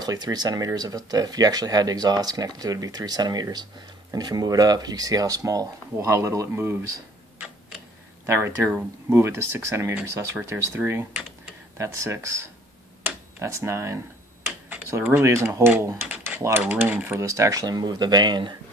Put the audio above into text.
Roughly 3 centimeters. If you actually had the exhaust connected to it, it'd be 3 centimeters. And if you move it up, you can see how small, well, how little it moves. That right there will move it to 6 centimeters. So that's right there is 3. That's 6. That's 9. So there really isn't a whole lot of room for this to actually move the vane.